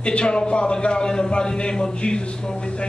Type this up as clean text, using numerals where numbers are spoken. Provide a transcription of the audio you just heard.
Eternal Father God, in the mighty name of Jesus, Lord, we thank